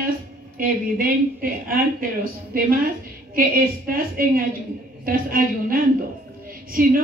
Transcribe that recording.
Evidente ante los demás que estás ayunando, sino.